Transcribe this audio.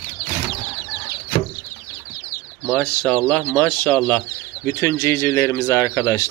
Maşallah maşallah. Bütün civcivlerimiz arkadaşlar.